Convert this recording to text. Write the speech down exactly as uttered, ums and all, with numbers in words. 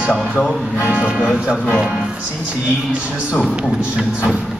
小周里面的一首歌叫做《星期一吃素不吃醋》。